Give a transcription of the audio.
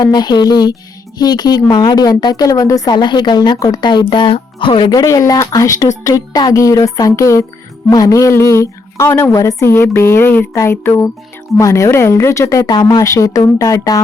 ಹೇಳಿ ಹೀಗ್ ಹೀಗ್ ಮಾಡಿ ಅಂತ ಕೆಲವೊಂದು ಸಲಹೆಗಳನ್ನ ಕೊಡ್ತಾ ಇದ್ದ. ಹೊರಗಡೆ ಎಲ್ಲ ಅಷ್ಟು ಸ್ಟ್ರಿಕ್ಟ್ ಆಗಿ ಇರೋ ಸಂಕೇತ್ ಮನೆಯಲ್ಲಿ ಅವನ ವರಸೆಯೇ ಬೇರೆ ಇರ್ತಾ ಇತ್ತು. ಮನೆಯವರೆಲ್ಲರ ಜೊತೆ ತಮಾಷೆ, ತುಂಟಾಟ.